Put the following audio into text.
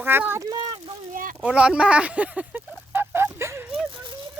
ครับ ร้อนมากตรงเนี้ย โอ้ร้อนมาก ตรงนี้ตรงนี้